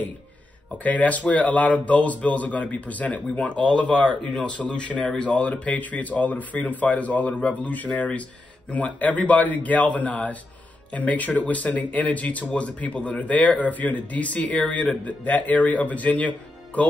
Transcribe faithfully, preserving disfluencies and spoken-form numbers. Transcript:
Okay, that's where a lot of those bills are gonna be presented. We want all of our, you know, solutionaries, all of the patriots, all of the freedom fighters, all of the revolutionaries. We want everybody to galvanize and make sure that we're sending energy towards the people that are there. Or if you're in the D C area, the, that area of Virginia, go.